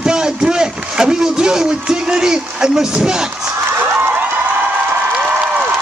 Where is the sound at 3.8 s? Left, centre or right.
Right.